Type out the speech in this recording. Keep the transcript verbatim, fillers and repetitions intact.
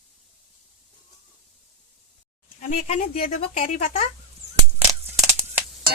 আমি এখানে দিয়ে দেবো ক্যারি পাতা।